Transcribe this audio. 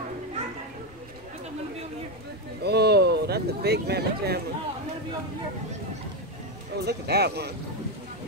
Oh, that's a big mamma jamma. Oh, look at that one.